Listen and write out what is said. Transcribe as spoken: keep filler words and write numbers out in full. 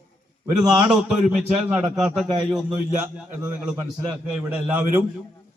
ഒരു നാട് ഒത്തൊരുമിച്ചാൽ നടക്കാത്ത കാര്യമൊന്നുമില്ല എന്ന് നിങ്ങൾ മനസ്സിലാക്കുക. ഇവിടെ എല്ലാവരും.